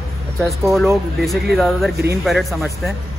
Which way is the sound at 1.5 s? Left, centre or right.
Centre.